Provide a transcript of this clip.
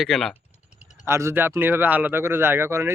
ঠেকে না। আর যদি আপনি এভাবে আলাদা করে জায়গা করেন।